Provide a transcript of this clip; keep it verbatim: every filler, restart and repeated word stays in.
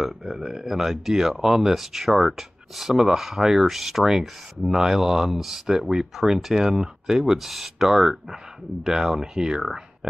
An idea on this chart, some of the higher strength nylons that we print in, they would start down here.